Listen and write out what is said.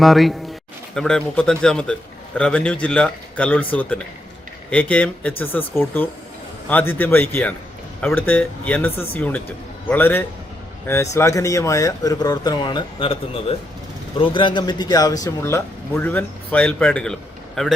മാറി. നമ്മുടെ 35-ാമത് റവന്യൂ ജില്ലാ കലോത്സവത്തിന് AKM HSS Kottoor ആതിഥ്യം വഹിക്കുകയാണ്. അവിടുത്തെ NSS unit വളരെ ശ്ലാഘനീയമായ ഒരു പ്രവർത്തനമാണ് നടത്തുന്നത്. പ്രോഗ്രാം കമ്മിറ്റിക്ക് ആവശ്യമുള്ള മുഴുവൻ ഫയൽ പാഡുകളും അവിടെ.